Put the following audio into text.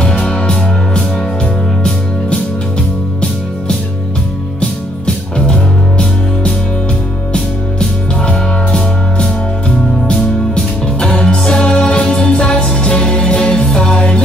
I'm sometimes asked if I'm